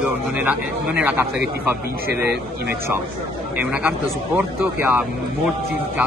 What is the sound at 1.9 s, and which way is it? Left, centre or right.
Speech, right.